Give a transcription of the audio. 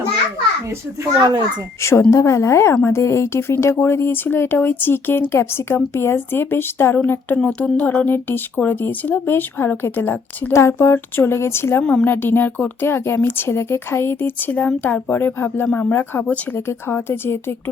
খুব ভালো হয়েছে। সন্ধ্যাবেলায় আমাদের এই টিফিনটা করে দিয়েছিল। এটা ওই চিকেন, ক্যাপসিকাম, পেঁয়াজ দিয়ে বেশ দারুণ একটা নতুন ধরনের ডিশ করে দিয়েছিল, বেশ ভালো খেতে লাগছিল। তারপর চলে গেছিলাম আমরা ডিনার করতে। আগে আমি ছেলেকে খাইয়ে দিচ্ছিলাম, তারপরে ভাবলাম আমরা খাবো। ছেলেকে খাওয়াতে যেহেতু একটু